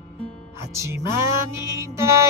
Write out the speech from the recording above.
8万人。